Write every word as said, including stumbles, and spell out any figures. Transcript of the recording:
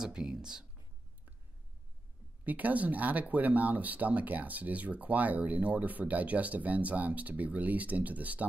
Because an adequate amount of stomach acid is required in order for digestive enzymes to be released into the stomach,